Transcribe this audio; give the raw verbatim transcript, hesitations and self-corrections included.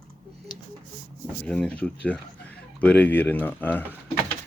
Вже несуться перевірено, а.